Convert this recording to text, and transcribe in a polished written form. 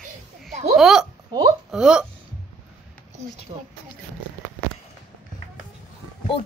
おお。